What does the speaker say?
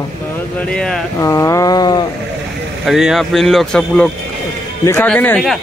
बहुत बढ़िया। हाँ, अरे यहाँ पे इन लोग सब लोग लिखा के नहीं।